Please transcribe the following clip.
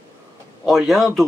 Olhando.